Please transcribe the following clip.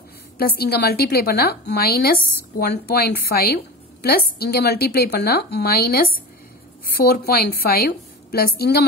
Plus இங்க multiply பண்ணா -1.5 plus இங்க மல்டிப்ளை பண்ணா -4.5 பிளஸ் இங்க.